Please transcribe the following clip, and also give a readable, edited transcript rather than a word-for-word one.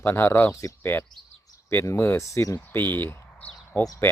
2568 เป็นมื้อสิ้นปี 68